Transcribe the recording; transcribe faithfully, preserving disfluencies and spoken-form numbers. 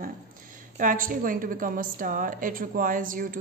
You're actually going to become a star. It requires you to